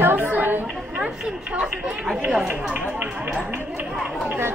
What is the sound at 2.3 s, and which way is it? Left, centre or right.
Speech, centre.